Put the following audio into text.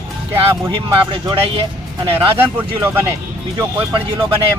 કે આ મુહિમમાં આપણે જોડાઈએ અને રાધનપુર જિલ્લો બને, બીજો કોઈ પણ જિલ્લો બને.